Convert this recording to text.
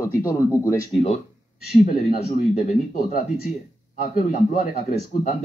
Rotitorul Bucureștilor și pelerinajului devenit o tradiție, a cărui amploare a crescut an de